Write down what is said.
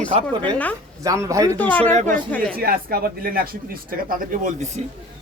করবেন না, যে আমরা ভাই 200 টাকা গোছ নিয়েছি, আজকে আবার দিলেন 130 টাকা, তাদেরকে বলতেছি।